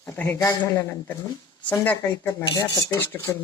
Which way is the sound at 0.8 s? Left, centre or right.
Left.